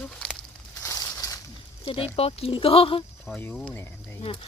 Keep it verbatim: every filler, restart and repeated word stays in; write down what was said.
จะได้ปอกินก็ พออยู่เนี่ยได้อยู่